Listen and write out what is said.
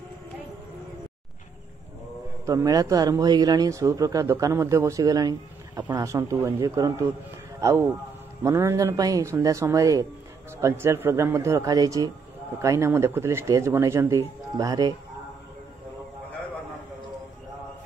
ତ ମେଳା ତ ଆରମ୍ଭ ହେଇଗଲାଣି, ସବୁ ପ୍ରକାର ଦୋକାନ ମଧ୍ୟ ବସିଗଲାଣି। ଆପଣ ଆସନ୍ତୁ, ଏନ୍ଜୟ କରନ୍ତୁ। ଆଉ ମନୋରଞ୍ଜନ ପାଇଁ ସନ୍ଧ୍ୟା ସମୟରେ କଲଚରାଲ ପ୍ରୋଗ୍ରାମ ମଧ୍ୟ ରଖାଯାଇଛି। ତ କାହିଁକିନା ମୁଁ ଦେଖୁଥିଲି ଷ୍ଟେଜ୍ ବନେଇଛନ୍ତି ବାହାରେ।